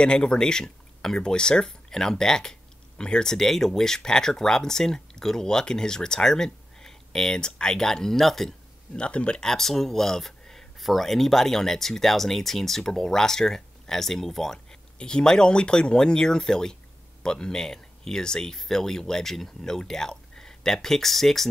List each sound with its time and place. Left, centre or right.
0.0 s speech: centre
8.9 s speech: left; by 21.5 s centre